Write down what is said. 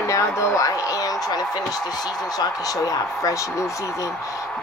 Now though, I am trying to finish the season so I can show y'all a fresh new season.